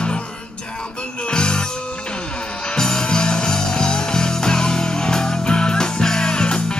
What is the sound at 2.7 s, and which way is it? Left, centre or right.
Music, centre.